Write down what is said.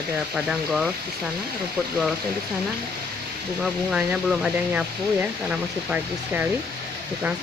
Ada padang golf di sana, rumput golfnya di sana. Bunga-bunganya belum ada yang nyapu ya, karena masih pagi sekali. Tukang